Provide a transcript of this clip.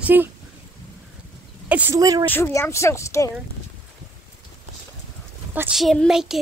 See? It's literally, I'm so scared. But she make it.